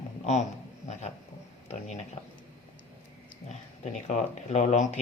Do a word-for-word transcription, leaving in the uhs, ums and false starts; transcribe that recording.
หมุนอ้อมนะครับ ตัวนี้นะครับ นะตัวนี้ก็เราลอง